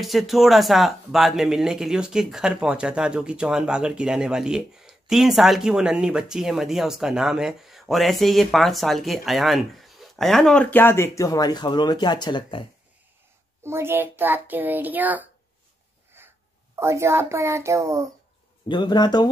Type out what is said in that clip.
से थोड़ा सा बाद में मिलने के लिए उसके घर पहुंचा था, जो कि चौहान बागड़ की रहने वाली है। 3 साल की वो नन्ही बच्ची है, मदिया उसका नाम है। और ऐसे ही ये 5 साल के अयान। अयान, और क्या देखते हो हमारी खबरों में, क्या अच्छा लगता है? मुझे एक तो आपकी वीडियो और जो आप बनाते हो वो। जो मैं बनाता हूँ।